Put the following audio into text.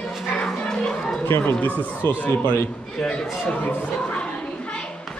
Careful, this is so slippery. Yeah, it's slippery.